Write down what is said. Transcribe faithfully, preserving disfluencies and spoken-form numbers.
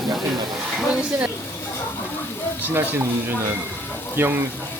문신을. 친하신 음주는 기영.